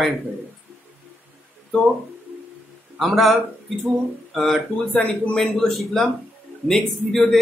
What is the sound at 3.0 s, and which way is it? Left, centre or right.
Speech, centre.